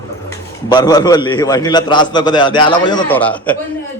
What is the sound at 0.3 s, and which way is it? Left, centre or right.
A man's voice, centre.